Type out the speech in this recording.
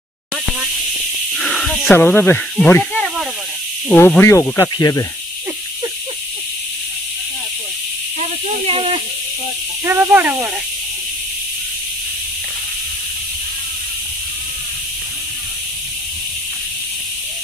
चलो तबे भरी ओ भरी होगो काफी है बे। बड़ा बड़ा।